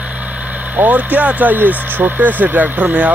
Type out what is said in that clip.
और क्या चाहिए इस छोटे से ट्रैक्टर में।